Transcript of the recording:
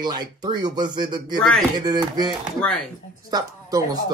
Like three of us in the event. Right. Stop throwing stuff.